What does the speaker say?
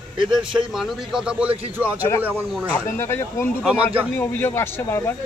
এদের সেই মানবিকতা বলে কিছু আছে বলে আমার মনে হয়। আপনাদের কাছে কোন দুটো মার্কেট নিয়ে অভিযোগ আসছে বারবার?